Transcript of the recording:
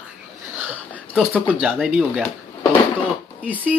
दोस्तों कुछ ज़्यादा ही नहीं हो गया दोस्तों? इसी।